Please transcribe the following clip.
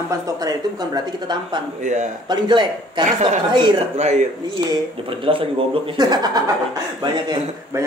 Tampan stok terakhir itu bukan berarti kita tampan. Iya. Paling jelek karena stok terakhir. Stok terakhir. Iya. Diperjelas lagi goblok nih. Banyak yang.